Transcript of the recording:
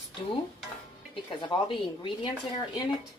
Stew because of all the ingredients that are in it.